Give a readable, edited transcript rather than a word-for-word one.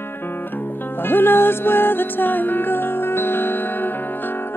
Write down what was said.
For who knows where the time goes?